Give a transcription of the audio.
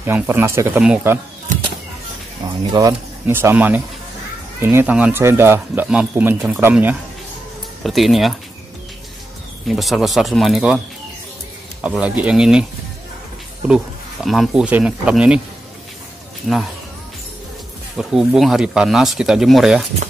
Yang pernah saya ketemukan. Nah ini kawan, ini sama nih. Ini tangan saya udah tidak mampu mencengkramnya. Seperti ini ya. Ini besar-besar semua nih kawan. Apalagi yang ini. Aduh, tak mampu saya mencengkramnya nih. Nah, berhubung hari panas, kita jemur ya.